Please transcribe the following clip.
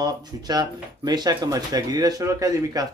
چوچه می‌شه که مچه‌گیری را شروع کردیم.